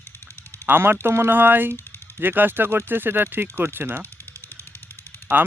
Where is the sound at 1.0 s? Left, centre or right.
Right.